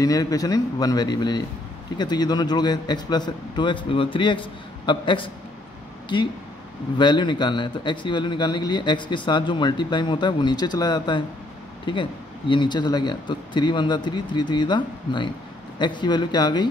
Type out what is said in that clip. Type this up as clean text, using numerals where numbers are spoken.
Linear equation in one variable ये, ठीक है। तो ये दोनों जुड़ गए, x plus 2x 3x। अब x की वैल्यू निकालना है, तो x की वैल्यू निकालने के लिए x के साथ जो मल्टीप्लाई में होता है वो नीचे चला जाता है, ठीक है, ये नीचे चला गया, तो 3 1 3, 3 3 9, तो x की वैल्यू क्या आ गई?